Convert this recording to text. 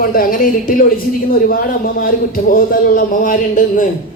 അങ്ങനെ ഇരുട്ടിൽ ഒളിച്ചിരിക്കുന്ന ഒരുപാട് അമ്മമാര്, കുറ്റബോധത്താലുള്ള അമ്മമാരുണ്ട് ഇന്ന്.